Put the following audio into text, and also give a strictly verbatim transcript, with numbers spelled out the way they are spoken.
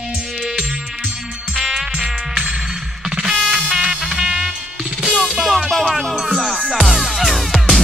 Number one.